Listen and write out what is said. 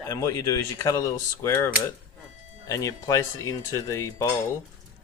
And what you do is you cut a little square of it and you place it into the bowl.